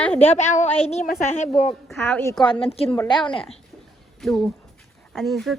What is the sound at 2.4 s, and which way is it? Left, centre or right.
A woman's voice, centre.